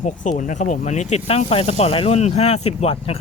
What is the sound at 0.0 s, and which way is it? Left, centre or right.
Speech, left.